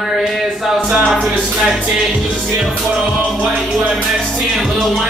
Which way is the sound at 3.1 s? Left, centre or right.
Centre.